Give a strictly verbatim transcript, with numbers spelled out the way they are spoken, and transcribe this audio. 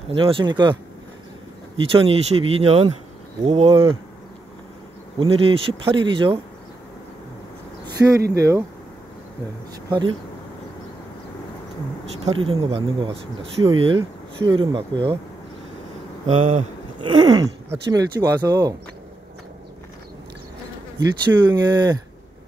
안녕하십니까. 이천이십이 년 오월, 오늘이 십팔 일이죠. 수요일인데요. 네, 십팔 일? 십팔 일인 거 맞는 것 같습니다. 수요일, 수요일은 맞고요. 아, 아침에 일찍 와서 일 층에